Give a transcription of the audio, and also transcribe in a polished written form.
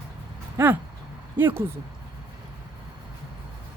Heh, ye kuzum.